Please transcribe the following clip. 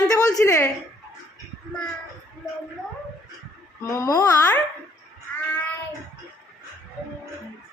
আনতে বলছিলে? মোমো আর?